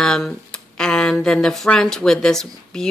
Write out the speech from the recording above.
And then the front with this beautiful